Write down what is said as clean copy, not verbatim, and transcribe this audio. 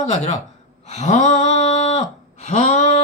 아니라 하, 하.